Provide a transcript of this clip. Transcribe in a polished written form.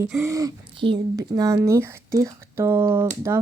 На них тих, хто дав.